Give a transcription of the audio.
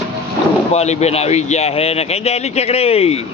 રૂપાલી બેન આવી ગયા હે ને કઈ જાય કેકડી.